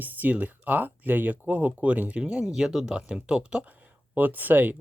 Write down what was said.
Із цілих а, для якого корінь рівнянь є додатним. Тобто оцей.